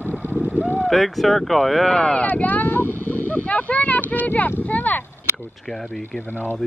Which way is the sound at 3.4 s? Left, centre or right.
Left.